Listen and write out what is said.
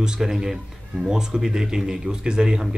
Use करेंगे, mouse को भी देखेंगे कि उसके ज़रिए हम।